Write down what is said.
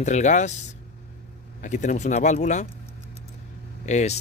Entre el gas, aquí tenemos una válvula.